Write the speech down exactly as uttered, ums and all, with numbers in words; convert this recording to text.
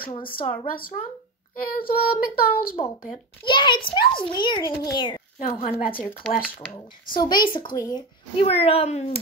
Michelin star restaurant is a McDonald's ball pit. Yeah, it smells weird in here. No, honey, that's your cholesterol. So basically, we were, um,